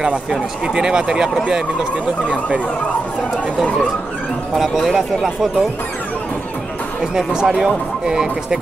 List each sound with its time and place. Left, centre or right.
0.7 s speech: right
4.8 s speech: centre
7.0 s speech: centre